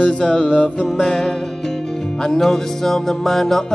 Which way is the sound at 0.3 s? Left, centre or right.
Left.